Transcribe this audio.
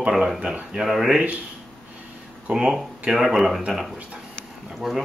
Para la ventana. Y ahora veréis cómo queda con la ventana puesta, ¿de acuerdo?